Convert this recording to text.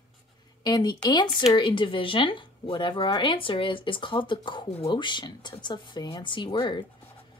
And the answer in division, whatever our answer is, is called the quotient. That's a fancy word.